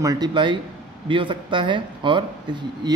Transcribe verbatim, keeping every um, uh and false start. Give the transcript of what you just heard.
Multiply भी हो सकता है और ये।